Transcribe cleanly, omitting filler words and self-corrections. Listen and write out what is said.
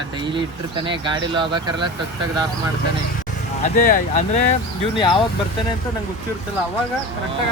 Daily ಇಟ್ಟಿರ್ತಾನೆ, ಗಾಡಿಲಿ ಹೋಗ್ಬೇಕಾರೆಲ್ಲ ತೆಗ್ದು ತೆಗ್ದು of ಮಾಡ್ತಾನೆ. ಅದೇ ಅಂದ್ರೆ ಇವ್ನು ಯಾವಾಗ ಬರ್ತಾನೆ ಅಂತ ನಂಗೆ ಗೊತ್ತಿರುತ್ತಲ್ಲ, ಅವಾಗ ಕರೆಕ್ಟಾಗಿ.